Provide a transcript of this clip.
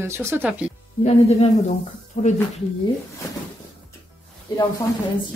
sur ce tapis. Il en est de même donc pour le déplier. Et l'enfant peut ainsi